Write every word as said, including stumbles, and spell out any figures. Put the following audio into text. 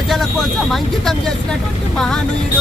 ప్రజల కోసం అంకితం చేసినటువంటి మహానీయుడు.